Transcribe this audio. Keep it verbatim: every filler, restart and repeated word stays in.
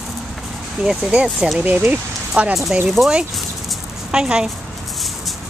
Yes, it is, silly baby. Oh, not a baby boy. Hi, hi.